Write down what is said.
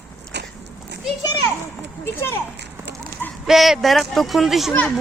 Bir kere. Bir kere. Ve Berat dokundu şimdi.